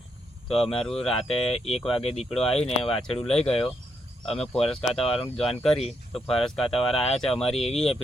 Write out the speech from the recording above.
તો અમારું રાતે 1 વાગે દીપડો આવીને વાછરડું લઈ ગયો. અમે ફોરેસ્ટ ખાતાવાળાને જાણ કરી તો ફોરેસ્ટ ખાતાવાળા આવ્યા છે. અમારી એવી.